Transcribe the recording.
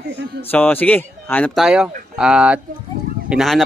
So sige, hanap tayo at hinahanap.